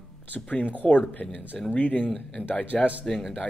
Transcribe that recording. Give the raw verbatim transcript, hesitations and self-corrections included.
Supreme Court opinions and reading and digesting and